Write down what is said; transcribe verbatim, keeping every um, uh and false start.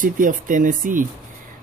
Of Tennessee.